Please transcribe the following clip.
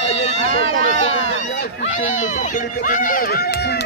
Il y a eu du changement dans ce deuxième virage puisqu'il me semble que le club de village.